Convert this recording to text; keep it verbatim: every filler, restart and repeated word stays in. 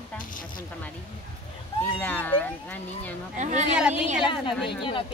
La Santa María. Y la, la niña, ¿no? Ajá, la niña, la Santa María.